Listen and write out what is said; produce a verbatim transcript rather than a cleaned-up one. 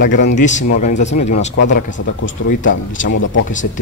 La grandissima organizzazione di una squadra che è stata costruita, diciamo, da poche settimane.